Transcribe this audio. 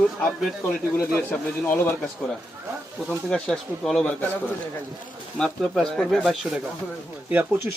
Update কোয়ালিটিগুলো দিয়েছে আপনার জন্য, অল ওভার কাজ করা, প্রথম থেকে শেষ পর্যন্ত অল ওভার কাজ করা। মাত্র প্রাইস পড়বে 2200 টাকা, ইয়া 2500।